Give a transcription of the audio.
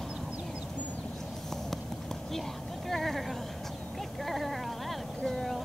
Yeah, good girl. Good girl. That a girl.